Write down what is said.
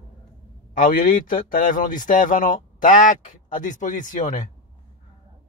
Audio Elite, telefono di Stefano, tac, a disposizione.